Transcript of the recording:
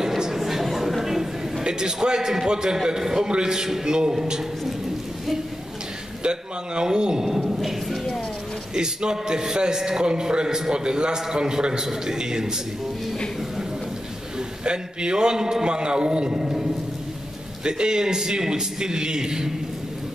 It is quite important that comrades should note that Mangaung is not the first conference or the last conference of the ANC. And beyond Mangaung, the ANC will still live.